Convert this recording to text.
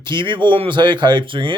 DB보험사에 가입 중인